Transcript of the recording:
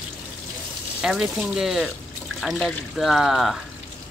Everything under the